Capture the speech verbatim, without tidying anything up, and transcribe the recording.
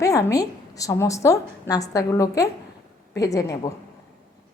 আমি সমস্ত নাস্তাগুলোকে ভেজে নেব।